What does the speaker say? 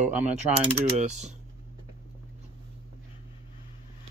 I'm going to try and do this.